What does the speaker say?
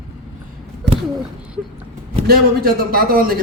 నేను పంపించేద్దాం తాత వాళ్ళ దగ్గర.